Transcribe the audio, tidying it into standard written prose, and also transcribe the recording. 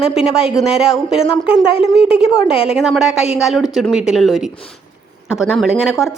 പിന്നെ വൈകുന്നേരം ആവും. പിന്നെ നമുക്ക് എന്തായാലും വീട്ടിലേക്ക് പോകണ്ടേ, അല്ലെങ്കിൽ നമ്മുടെ കയ്യും കാലും ഒടിച്ചിടും വീട്ടിലുള്ളവർ. അപ്പോൾ നമ്മളിങ്ങനെ കുറച്ച്.